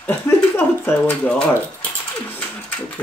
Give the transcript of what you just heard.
These outside ones are hard. Okay.